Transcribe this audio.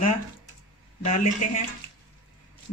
डाल लेते हैं।